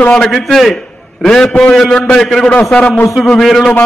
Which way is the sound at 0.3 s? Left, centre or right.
Centre.